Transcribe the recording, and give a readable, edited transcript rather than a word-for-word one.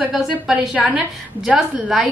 शकल से परेशान है, जस्ट लाइक।